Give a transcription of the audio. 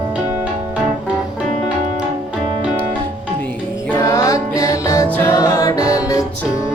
నీ ఆజ్ఞల జాడలు.